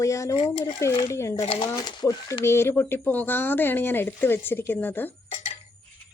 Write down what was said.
പോയാലോ എന്നൊരു പേടിയുണ്ട്. അഥവാ വേര് പൊട്ടി പോകാതെയാണ് ഞാൻ എടുത്തു വെച്ചിരിക്കുന്നത്.